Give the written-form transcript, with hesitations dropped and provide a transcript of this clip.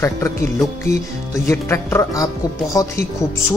Tractor की look की, तो ये ट्रैक्टर आपको बहुत ही खूबसूरत।